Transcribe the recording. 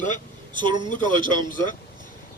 Sorumluluk alacağımıza.